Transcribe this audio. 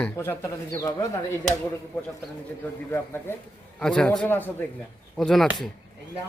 75-এর নিচে পাবেন। আর এই যা গরু কি 75-এর নিচে কেউ দিবে আপনাকে? আচ্ছা। ওজন আছে তো এগুলা। ওজন আছে। এগুলা।